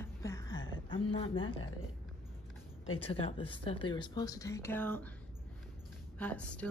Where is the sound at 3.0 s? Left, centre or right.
Centre.